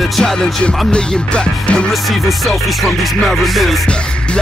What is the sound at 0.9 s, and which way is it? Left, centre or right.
Music, left.